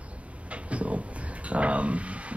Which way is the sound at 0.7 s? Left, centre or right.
Right.